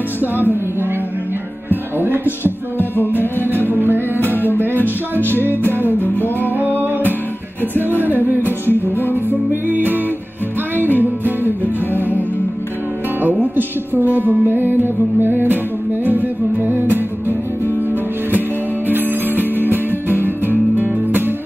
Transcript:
Stopping it all. I want the shit forever, man, ever man, ever man. Shutting shit down in the mall. And telling every girl she the one for me. I ain't even planning to call. I want the shit forever, man, ever man, ever man, ever man, ever man.